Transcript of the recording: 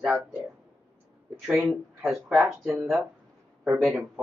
Out there. The train has crashed in the Forbidden